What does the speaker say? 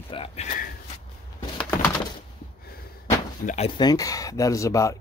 That. And I think that is about